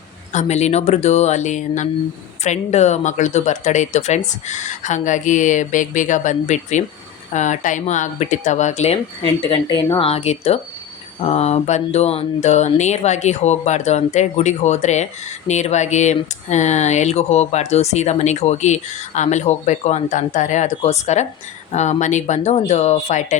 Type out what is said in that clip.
ಆಮೇಲೆ ಇನ್ನೊಬ್ರದ್ದು ಅಲ್ಲಿ ನನ್ನ ಫ್ರೆಂಡ್ ಮಗಳದ್ದು ಬರ್ತಡೇ ಇತ್ತು ಫ್ರೆಂಡ್ಸ್. ಹಾಗಾಗಿ ಬೇಗ ಬೇಗ ಬಂದುಬಿಟ್ವಿ. ಟೈಮು ಆಗಿಬಿಟ್ಟಿತ್ತು ಆವಾಗಲೇ, 8 ಗಂಟೆ ಏನೋ ಆಗಿತ್ತು. ಬಂದು ಒಂದು ನೇರವಾಗಿ ಹೋಗಬಾರ್ದು ಅಂತೆ, ಗುಡಿಗೆ ಹೋದರೆ ನೇರವಾಗಿ ಎಲ್ಲಿಗೂ ಹೋಗಬಾರ್ದು, ಸೀದಾ ಮನೆಗೆ ಹೋಗಿ ಆಮೇಲೆ ಹೋಗಬೇಕು ಅಂತ ಅಂತಾರೆ. ಅದಕ್ಕೋಸ್ಕರ ಮನೆಗೆ ಬಂದು ಒಂದು 5-10.